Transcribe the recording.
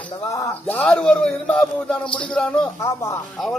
யார் ஒருவன் இருமாப்பு தானம் முடிக்கிறானோ அவன்.